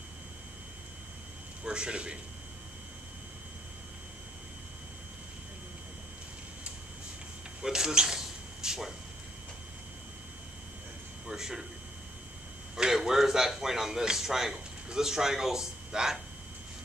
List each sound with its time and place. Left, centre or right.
1.6 s a man's voice: centre
7.6 s a sound: centre
11.2 s a man's voice: centre
12.7 s a man's voice: centre